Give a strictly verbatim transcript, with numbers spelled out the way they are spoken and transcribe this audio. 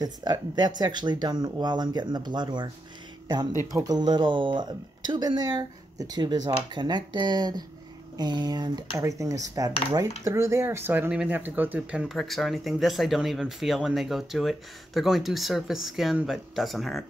It's, uh, that's actually done while I'm getting the blood work. Um, they poke a little tube in there. The tube is all connected and everything is fed right through there. So I don't even have to go through pinpricks or anything. This I don't even feel when they go through it. They're going through surface skin, but it doesn't hurt.